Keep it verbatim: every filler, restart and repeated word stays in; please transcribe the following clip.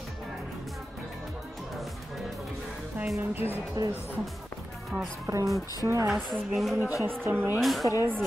Aí não diz o preço. As prantinhas, essas bem bonitinhas também, treze.